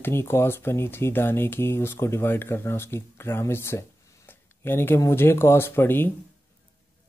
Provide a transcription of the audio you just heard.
जितनी कॉस्ट बनी थी दाने की उसको डिवाइड करना उसकी ग्रामेज से, यानी कि मुझे कॉस्ट पड़ी।